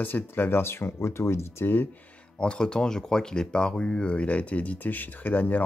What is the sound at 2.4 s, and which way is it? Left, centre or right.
Speech, left.